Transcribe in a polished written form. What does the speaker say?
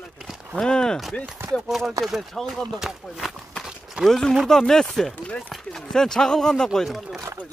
Месси деп койгон экен, мен чагылган деп коюп койдум. Өзү мурда Месси. Месси экен. Сен чагылган деп койдуң.